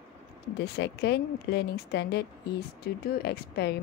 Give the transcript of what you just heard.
The second learning standard is to do experiment.